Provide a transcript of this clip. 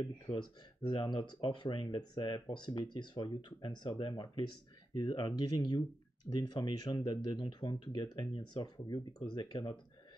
Because they are not offering, let's say, possibilities for you to answer them, or at least they are giving you the information that they don't want to get any answer from you because they cannot.